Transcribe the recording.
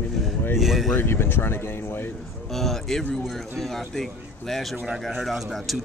Weight? Yeah. Where have you been trying to gain weight? Everywhere. I think last year when I got hurt, I was about 2.